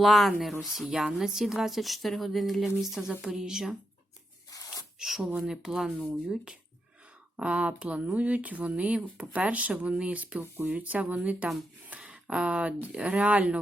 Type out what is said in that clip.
Плани росіян на ці 24 години для міста Запоріжжя. Що вони планують? Планують вони, по-перше, вони спілкуються, вони там реально.